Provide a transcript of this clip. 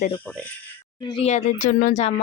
উপরে। রিয়াদের জন্য জামা।